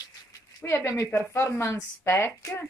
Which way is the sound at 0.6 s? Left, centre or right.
Left.